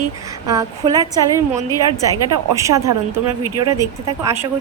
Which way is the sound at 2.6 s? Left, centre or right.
Centre.